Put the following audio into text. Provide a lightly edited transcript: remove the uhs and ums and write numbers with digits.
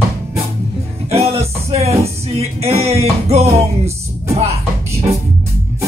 Eller säljs i engångspack.